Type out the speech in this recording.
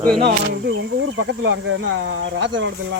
என்ன இது உங்கள் ஊர் பக்கத்தில் அங்கே என்ன ராஜபாளையத்தில்?